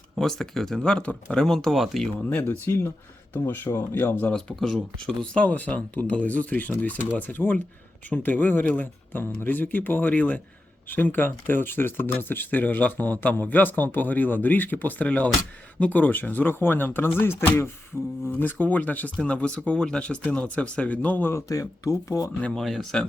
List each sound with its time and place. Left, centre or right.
0.2 s speech: centre
2.6 s speech: left
4.3 s speech: centre
5.5 s speech: left
9.1 s speech: left
17.9 s speech: centre
18.3 s speech: left
19.2 s speech: left
21.3 s speech: left
22.5 s speech: centre